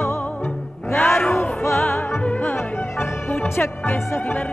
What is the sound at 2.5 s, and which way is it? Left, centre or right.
Music, left.